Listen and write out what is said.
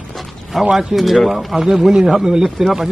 I watch it a little while. I'll get Winnie to help me lift it up. I